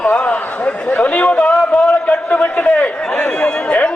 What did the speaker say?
ಕಲಿಯುಗ ಬಹಳ ಕೆಟ್ಟು ಬಿಟ್ಟಿದೆ.